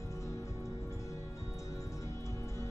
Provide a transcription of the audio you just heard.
(no speech)